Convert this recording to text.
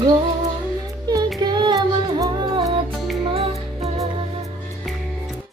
You get my heart to my heart.